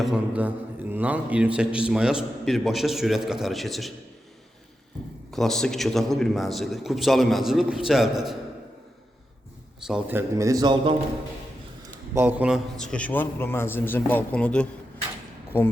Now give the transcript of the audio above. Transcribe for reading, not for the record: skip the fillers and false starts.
Yaxınlığından 28 maya birbaşa sürət qatarı keçir. Klassik iki otaqlı bir mənzildir. Kupçalı mənzildir, kupça əldədir. Zalı təqdim edir. Zaldan balkona çıxış var. Bura mənzilimizin balkonudur.